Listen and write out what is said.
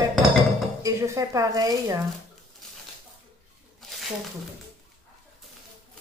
Et je fais pareil pour tout.